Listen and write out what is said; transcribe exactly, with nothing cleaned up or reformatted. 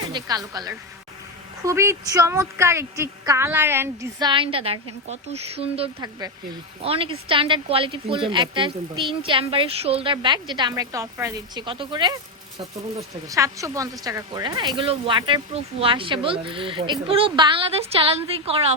যে কালো কালার, খুবই চমৎকার একটি কালার অ্যান্ড ডিজাইনটা দেখেন কত সুন্দর থাকবে। অনেক standard quality full একটা তিন চেম্বারের শোল্ডার ব্যাগ, যেটা আমরা একটা অফার দিচ্ছি। কত করে? সাতশো পঞ্চাশ টাকা। সাতশো পঞ্চাশ টাকা করে। হ্যাঁ, এগুলো water proof, washable, পুরো বাংলাদেশ চ্যালেঞ্জিং করা।